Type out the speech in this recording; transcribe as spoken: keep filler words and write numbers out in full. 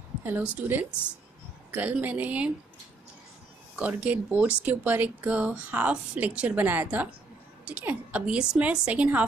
Hello students, कल मैंने कॉर्गेट boards के ऊपर एक हाफ लेक्चर बनाया था, ठीक है। अभी इसमें सेकंड हाफ।